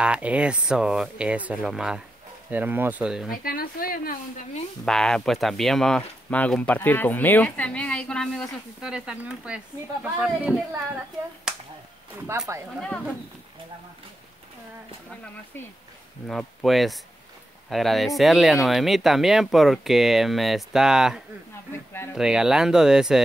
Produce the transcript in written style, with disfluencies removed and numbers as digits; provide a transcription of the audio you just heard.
Ah, eso es lo más hermoso de uno. Ahí están los suyos, ¿no? También. Va, pues también van a compartir conmigo. Es, también ahí con los amigos suscriptores también, pues. Mi papá va a dirigir la oración. Mi papá, dijo. La masilla. No, pues agradecerle a Noemí también porque me está regalando de ese.